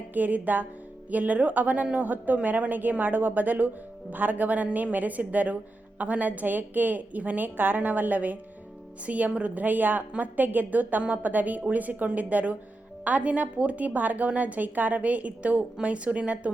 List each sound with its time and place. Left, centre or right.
0.1 s a woman's voice: right